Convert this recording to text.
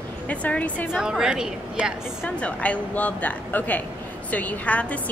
It's already saved up. Already, yes. It's done so. I love that. Okay, so you have the